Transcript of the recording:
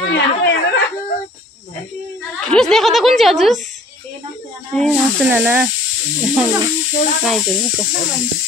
जुस देखो त, कुन चाहिँ हो जुस? ए, नमस्ते नाना।